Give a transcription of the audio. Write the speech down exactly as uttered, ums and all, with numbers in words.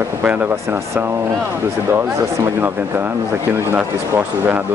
Acompanhando a vacinação dos idosos acima de noventa anos aqui no ginásio de esportes do governador.